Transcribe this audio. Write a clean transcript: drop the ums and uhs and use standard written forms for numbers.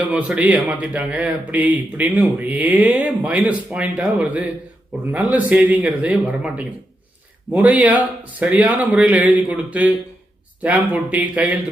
மோசடி, ஏமாத்திட்டாங்க, அப்படி இப்படின்னு ஒரே மைனஸ் பாயிண்டாக வருது. ஒரு நல்ல செய்திங்கிறதே வரமாட்டேங்குது. முறையாக சரியான முறையில் எழுதி கொடுத்து ஸ்டாம்ப் ஒட்டி கையெழுத்து.